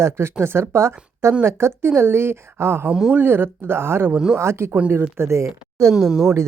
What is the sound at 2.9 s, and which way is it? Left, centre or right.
Speech, centre.